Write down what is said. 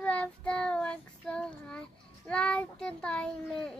Have to work so hard, like the diamond.